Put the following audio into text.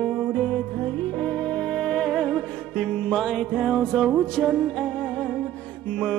Để thấy em, tìm mãi theo dấu chân em.